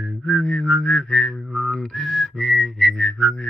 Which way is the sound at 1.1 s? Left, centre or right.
Centre.